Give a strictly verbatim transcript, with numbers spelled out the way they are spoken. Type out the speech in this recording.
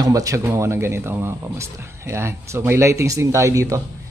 Kung ba't siya gumawa ng ganito, mga kamusta. Ayan. So may lightings din tayo dito.